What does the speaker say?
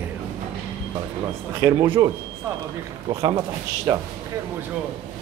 بارك الله، الخير موجود. ça va بخير. واخا ما طاحت الشتاء. الخير موجود.